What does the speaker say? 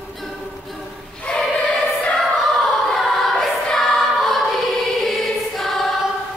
Hej, bystra woda, bystra wodička.